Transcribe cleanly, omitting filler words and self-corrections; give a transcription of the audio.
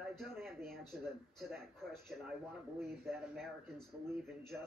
I don't have the answer to that question. I want to believe that Americans believe in justice.